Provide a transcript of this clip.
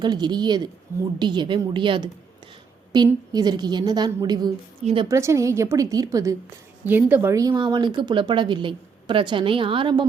இறுகியது. முடியவே முடியாது. பின் இதற்கு என்னதான் முடிவு? இந்த பிரச்சனையை எப்படி தீர்ப்பது? எந்த வழியும் அவனுக்கு புலப்படவில்லை. பிரச்சனை ஆரம்பம்.